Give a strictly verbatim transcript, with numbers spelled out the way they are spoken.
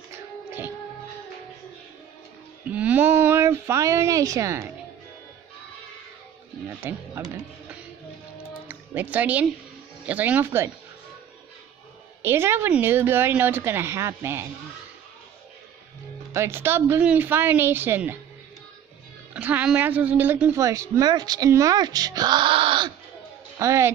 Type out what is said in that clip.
Okay. More Fire Nation. Nothing. Wait, starting. You're starting off good. If you start off with noob, you already know what's gonna happen. Alright, stop giving me Fire Nation. Time we're not supposed to be looking for is merch and merch. Alright.